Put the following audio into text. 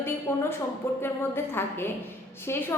যদি কোনো সম্পর্কের মধ্যে থাকে, সেই।